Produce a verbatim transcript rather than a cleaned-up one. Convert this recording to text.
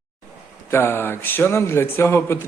Так, що нам для цього потрібно?